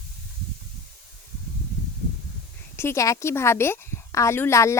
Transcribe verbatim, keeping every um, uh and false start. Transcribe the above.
ঠিক একইভাবে আলু লাল।